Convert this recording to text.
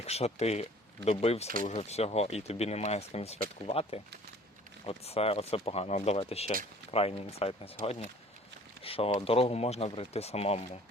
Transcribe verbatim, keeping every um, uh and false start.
Якщо ти добився вже всього і тобі немає з ким святкувати, оце, оце погано. От давайте ще крайній інсайт на сьогодні, що дорогу можна пройти самому.